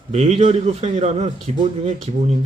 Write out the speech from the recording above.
메이저리그 팬이라면 기본 중에 기본인데.